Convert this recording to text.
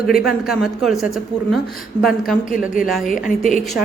दगडी बांधकामात कळसाचं पूर्ण बांधकाम केलं गेलं आहे आणि ते 108.